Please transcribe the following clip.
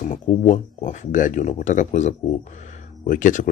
Makubwa kwa wafugaji unapotaka kuweza kuwekea chakula.